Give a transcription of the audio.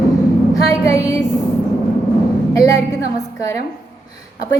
Hi guys, എല്ലാവർക്കും നമസ്കാരം. അപ്പോൾ